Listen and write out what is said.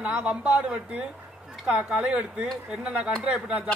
நான் வம்பாடு வெட்டு களை எடுத்து என்னென்ன கன்றை எப்படி நான்.